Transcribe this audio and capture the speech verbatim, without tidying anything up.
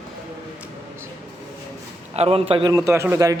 আর one ফাইভের মতো আসলে গাড়ি।